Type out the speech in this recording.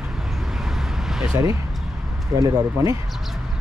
यसरी टोयलेटहरू पनि।